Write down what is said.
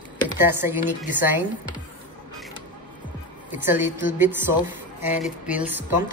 It has a unique design. It's a little bit soft and it feels comfortable.